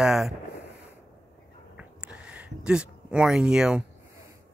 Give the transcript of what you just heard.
Just warning you.